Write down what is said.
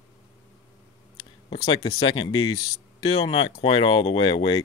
Looks like the second bee's still not quite all the way awake.